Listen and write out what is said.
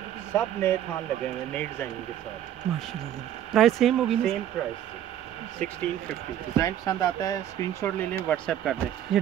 सब नए थान लगे हुए हैं, नई डिजाइनिंग के साथ। माशाल्लाह। प्राइस सेम होगी ना? Same price 1650। Design पसंद आता है स्क्रीनशॉट ले लें, व्हाट्सएप कर दें। ये।